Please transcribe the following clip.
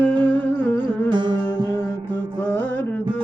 Tutardım.